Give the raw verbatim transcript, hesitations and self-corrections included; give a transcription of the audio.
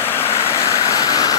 (no speech)